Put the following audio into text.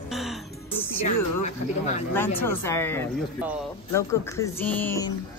Soup. Lentils are local cuisine.